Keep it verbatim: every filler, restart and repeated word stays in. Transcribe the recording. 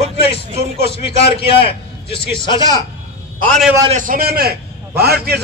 खुद ने इस जुर्म को स्वीकार किया है, जिसकी सजा आने वाले समय में भारतीय।